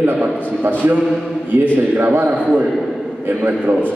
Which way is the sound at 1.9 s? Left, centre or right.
Right.